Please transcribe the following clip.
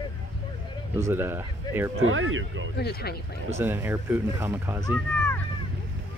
Was it a Air Putin? It was a tiny plane. Was it an Air Putin kamikaze?